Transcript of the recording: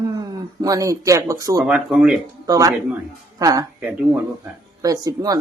งวดนี้แจกบักสูตร ประวัติของเลข ประวัติ ที่เฮ็ดมา ค่ะ 80 งวดบ่พลาด 80 งวด